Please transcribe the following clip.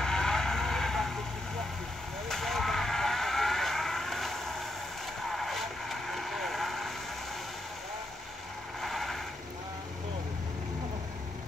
Forward back, and forward. Back and forward.